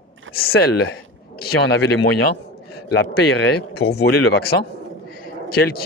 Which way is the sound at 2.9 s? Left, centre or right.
Left.